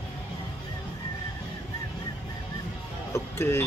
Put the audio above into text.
Okay.